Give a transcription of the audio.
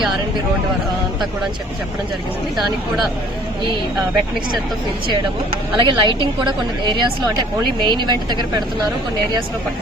R&B road అంతా కూడా అని చెప్పి చెప్పడం జరిగింది. దానికి కూడా ఈ వెట్ మిక్స్చర్ తో ఫిల్ చేయడము, అలాగే లైటింగ్ కూడా కొన్ని ఏరియాస్ లో, అంటే only main event దగ్గర పెడుతున్నారు, కొన్ని ఏరియాస్ లో.